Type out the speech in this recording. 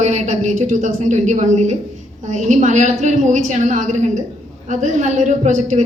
ആയിട്ട് അഭിനയിച്ചു 2021-ൽ. ഇനി മലയാളത്തിലൊരു മൂവി ചെയ്യണമെന്ന് ആഗ്രഹമുണ്ട്. അത് നല്ലൊരു പ്രൊജക്റ്റ്.